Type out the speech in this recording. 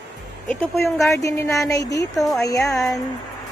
Ito po yung garden ni nanay dito. Ayan.